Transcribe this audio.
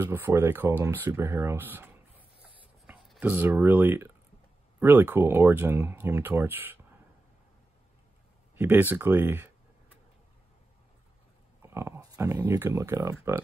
Before they called them superheroes. This is a really, really cool origin, Human Torch. He basically, well, I mean, you can look it up, but